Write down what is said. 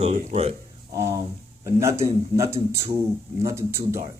Right. But nothing too dark.